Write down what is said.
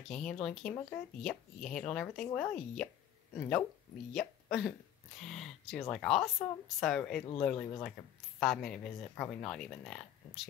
You handling chemo good? Yep. You handling everything well? Yep. Nope. Yep. She was like, awesome. So it literally was like a 5-minute visit, probably not even that. She